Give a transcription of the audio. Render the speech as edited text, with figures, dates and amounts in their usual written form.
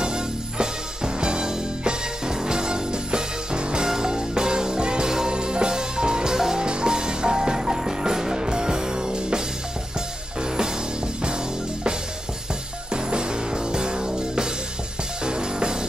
(no speech)